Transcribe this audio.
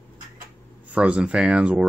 Frozen fans will